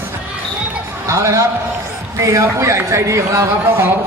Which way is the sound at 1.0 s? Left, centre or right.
Right.